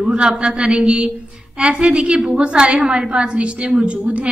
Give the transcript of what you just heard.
ज़रूर राब्ता करेंगे। ऐसे देखिए बहुत सारे हमारे पास रिश्ते मौजूद हैं।